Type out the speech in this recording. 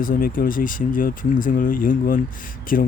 몇 개월씩 심지어 평생을 연구한 기록.